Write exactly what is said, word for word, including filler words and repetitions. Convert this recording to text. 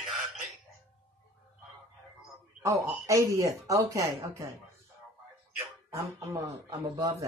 Oh, eightieth. Okay, okay. Yep. I'm I'm uh, I'm above that.